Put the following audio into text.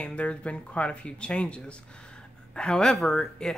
There's been quite a few changes. However, it